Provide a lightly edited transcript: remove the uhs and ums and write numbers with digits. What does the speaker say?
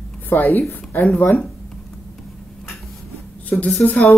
5 and 1. So this is how